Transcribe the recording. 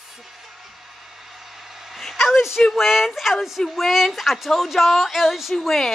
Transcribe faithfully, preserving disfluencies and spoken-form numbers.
L S U wins. L S U wins. I told y'all L S U wins.